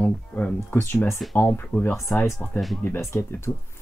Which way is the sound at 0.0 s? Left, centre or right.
Left.